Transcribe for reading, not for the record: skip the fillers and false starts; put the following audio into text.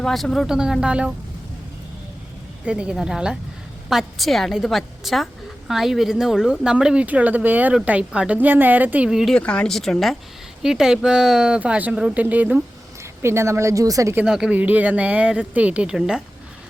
Passion ഫ്രൂട്ടൊന്ന് കണ്ടാലോ? ഇത് നിൽക്കുന്ന ഒരാൾ പച്ചയാണ്. ഇത് പച്ച ആയി വരുന്നേ ഉള്ളൂ. നമ്മുടെ വീട്ടിലുള്ളത് വേറൊരു ടൈപ്പാട്ടോ. ഇത് ഞാൻ നേരത്തെ ഈ വീഡിയോ കാണിച്ചിട്ടുണ്ട്. ഈ ടൈപ്പ് ഫാഷൻ ഫ്രൂട്ടിന്റേതും പിന്നെ നമ്മൾ ജ്യൂസ് അടിക്കുന്നതൊക്കെ വീഡിയോ ഞാൻ നേരത്തെ ഇട്ടിട്ടുണ്ട്.